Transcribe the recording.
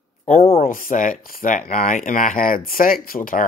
oral sex that night, and I had sex with her.